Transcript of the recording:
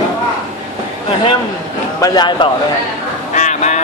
แฮมบรรยายต่อเลย มา